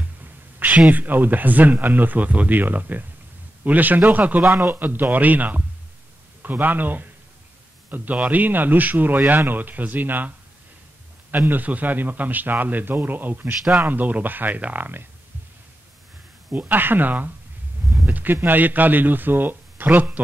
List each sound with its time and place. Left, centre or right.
0.0 s a man's voice: right
11.3 s a man's voice: right
16.5 s a man's voice: right